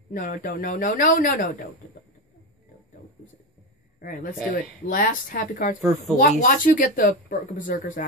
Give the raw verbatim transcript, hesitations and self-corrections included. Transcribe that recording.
No, no, don't, no, no, no, no, no, don't, don't, don't, don't, don't use it. All right, let's do it. Last happy cards. For Felice. Watch, watch you get the Berserker's.